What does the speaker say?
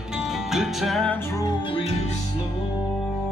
Good times roll real slow.